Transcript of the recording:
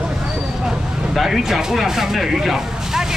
来鱼饺，过来上面鱼饺。